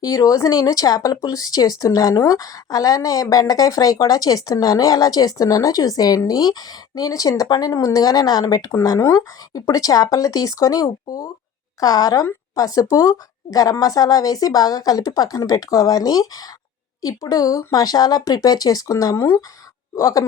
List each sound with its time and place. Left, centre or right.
0.0 s speech: left